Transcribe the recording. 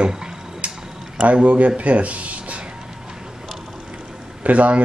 I will get pissed. Because I'm